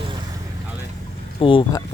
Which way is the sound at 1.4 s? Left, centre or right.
Left.